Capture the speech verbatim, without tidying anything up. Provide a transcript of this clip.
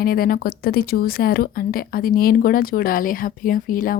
ఆయన ఏదైనా కొత్తది చూశారు అంటే అది నేను కూడా చూడాలి, హ్యాపీగా ఫీల్.